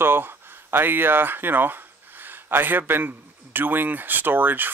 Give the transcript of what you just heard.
So I have been doing storage.